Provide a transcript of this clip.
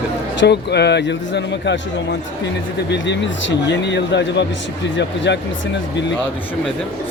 Çok Yıldız Hanım'a karşı romantikliğinizi de bildiğimiz için yeni yılda acaba bir sürpriz yapacak mısınız? Birlikte Daha düşünmedim.